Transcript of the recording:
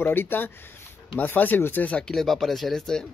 Por ahorita, más fácil, ustedes aquí les va a aparecer este.